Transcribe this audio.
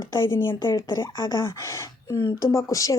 ಇದ್ದೀನಿ ಅಂತ ಹೇಳ್ತಾರೆ. ಆಗ ತುಂಬ ಖುಷಿ.